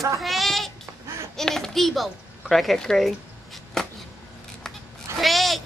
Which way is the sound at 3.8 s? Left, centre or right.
Centre.